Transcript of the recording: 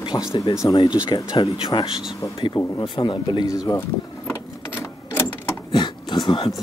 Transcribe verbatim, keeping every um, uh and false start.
Plastic bits on here just get totally trashed by people. I found that in Belize as well. Does not have the